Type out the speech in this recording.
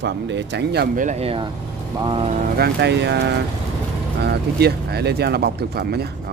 Phẩm để tránh nhầm với lại găng tay cái kia. Đấy, lên cho em là bọc thực phẩm nhá.